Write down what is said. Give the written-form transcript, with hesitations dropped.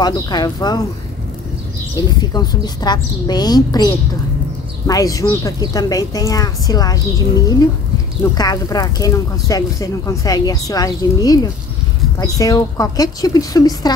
Pó do carvão, ele fica um substrato bem preto. Mas junto aqui também tem a silagem de milho. No caso, para quem não consegue, vocês não conseguem a silagem de milho, pode ser qualquer tipo de substrato.